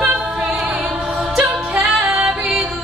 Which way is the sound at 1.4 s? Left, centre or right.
Right.